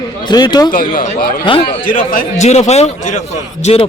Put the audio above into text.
32 05 05 0.